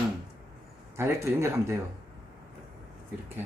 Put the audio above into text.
다이렉트 연결하면 돼요. 이렇게.